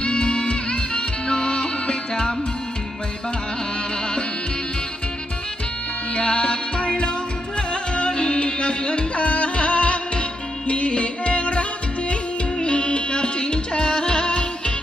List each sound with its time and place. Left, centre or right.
0.0 s music: left
6.1 s music: left